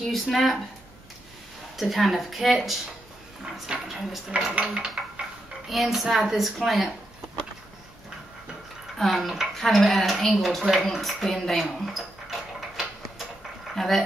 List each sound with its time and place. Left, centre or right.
0.0 s a woman's voice: centre
1.8 s a woman's voice: centre
3.7 s a sound: centre
5.7 s a woman's voice: centre
8.9 s dishes: centre
9.5 s a woman's voice: centre
11.4 s a sound: centre
13.7 s a woman's voice: centre